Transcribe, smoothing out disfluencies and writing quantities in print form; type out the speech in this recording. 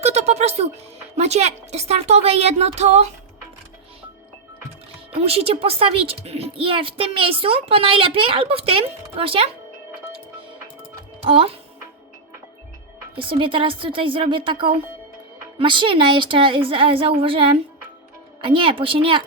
To po prostu macie startowe jedno to i musicie postawić je w tym miejscu, po najlepiej, albo w tym właśnie. O. Ja sobie teraz tutaj zrobię taką maszynę jeszcze zauważyłem. A nie, bo się nie.